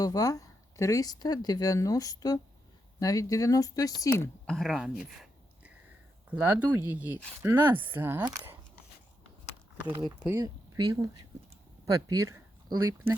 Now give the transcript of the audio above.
390, навіть 97 грамів. Кладу її назад, прилипив, папір липне.